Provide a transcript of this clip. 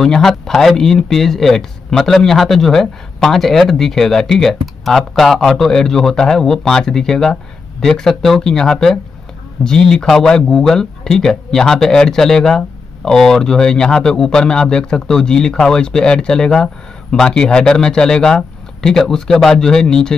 तो यहाँ 5 इन page ads, मतलब यहाँ पे जो है 5 ऐड दिखेगा, ठीक है। आपका ऑटो ऐड जो होता है वो 5 दिखेगा। देख सकते हो कि यहाँ पे जी लिखा हुआ है गूगल, ठीक है, यहाँ पे ऐड चलेगा। और जो है यहाँ पे ऊपर में आप देख सकते हो जी लिखा हुआ है, इस पे ऐड चलेगा, बाकी हेडर में चलेगा, ठीक है। उसके बाद जो है नीचे।